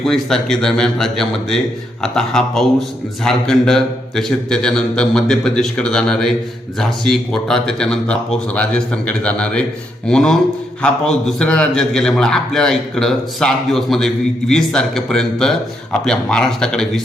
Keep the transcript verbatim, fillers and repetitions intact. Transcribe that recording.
एकोणीस तारखेदरम्यान राज्यामध्ये आता हा पाऊस झारखंड तसेच त्याच्यानंतर मध्य प्रदेशकडे जाणार आहे, झाशी, कोटा, त्याच्यानंतर हा पाऊस राजस्थानकडे जाणार आहे. म्हणून हा पाऊस दुसऱ्या राज्यात गेल्यामुळे आपल्या इकडं सात दिवसमध्ये वी वीस तारखेपर्यंत आपल्या महाराष्ट्राकडे वीस.